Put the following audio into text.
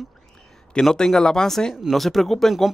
Que no tenga la base, no se preocupen.